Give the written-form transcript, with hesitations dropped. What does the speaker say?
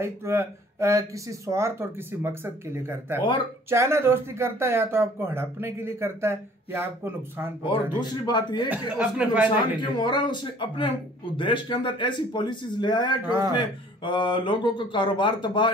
तो किसी स्वार्थ और किसी मकसद के लिए करता है, और चाइना दोस्ती करता है या तो आपको हड़पने के लिए करता है या आपको नुकसान। और दूसरी बात ये कि अपने नुकसान क्यों हो रहा है, उसने अपने देश के अंदर ऐसी पॉलिसीज ले आया कि उसने लोगों को कारोबार तबाह।